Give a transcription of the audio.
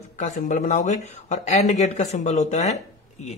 का सिंबल बनाओगे और एंड गेट का सिंबल होता है ये।